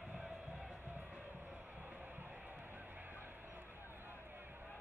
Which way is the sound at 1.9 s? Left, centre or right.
Right.